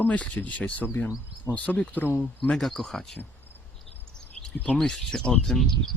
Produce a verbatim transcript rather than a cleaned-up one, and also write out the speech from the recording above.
Pomyślcie dzisiaj sobie o osobie, którą mega kochacie. I pomyślcie o tym,